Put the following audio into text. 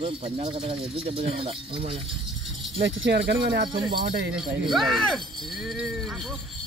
పందాల కథ కాదు, ఎద్దు దెబ్బ తినకుండా. నెక్స్ట్ చేయరు కానీ ఆ సొమ్ము బాగుంటాయి నెక్స్ట్.